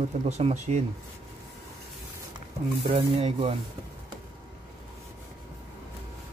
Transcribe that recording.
Ito sa machine. Ang brand niya ay kuan.